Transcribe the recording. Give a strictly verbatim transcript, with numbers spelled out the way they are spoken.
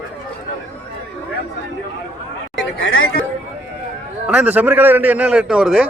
அண்ணா, இந்த செம்மறி கடை ரெண்டு என்ன ரேட்னு வருது?